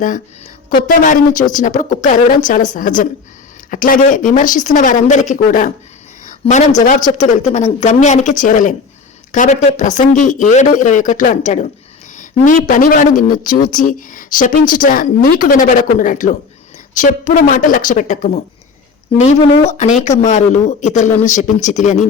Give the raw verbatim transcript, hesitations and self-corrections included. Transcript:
కొత్త వారిని చూసినప్పుడు కుక్క అరవడం చాలా సహజం. అట్లాగే విమర్శిస్తున్న వారందరికీ కూడా మనం జవాబు చెప్తూ వెళ్తే మనం గమ్యానికి చేరలేం. కాబట్టి ప్రసంగి ఏడు ఇరవై ఒకటిలో అంటాడు, నీ పనివాడు నిన్ను చూచి శపించుట నీకు వినబడకుండానట్లు చెప్పుడు మాట లక్ష్య పెట్టకుము. నీవును అనేక మారులు ఇతరులను శపించితివి అని.